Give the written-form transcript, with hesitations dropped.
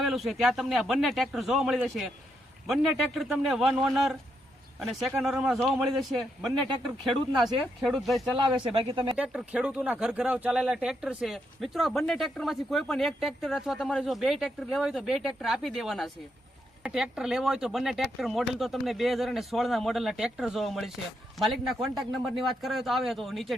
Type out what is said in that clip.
આવેલું છે, ત્યાં તમને આ બંને ટ્રેક્ટર જોવા મળી જશે. બંને ટ્રેક્ટર તમને વન ઓનર અને સેકન્ડ ઓનરમાં જોવા મળી જશે. બંને ટ્રેક્ટર ખેડૂતના છે, ખેડૂત ભાઈ ચલાવે છે. બાકી તમે ટ્રેક્ટર ખેડૂતોના ઘર ઘરાવ ચલાવેલા ટ્રેક્ટર છે. મિત્રો, આ બંને ટ્રેક્ટરમાંથી કોઈ પણ એક ટ્રેક્ટર અથવા તમારે જો બે ટ્રેક્ટર લેવા હોય તો બે ટ્રેક્ટર આપી દેવાના છે. ટ્રેક્ટર લેવા હોય તો બંને ટ્રેક્ટર મોડલ તો તમને 2016ના મોડલના ટ્રેક્ટર જોવા મળે છે. માલિકના કોન્ટેક્ટ નંબરની વાત કરીએ તો આવે તો નીચે.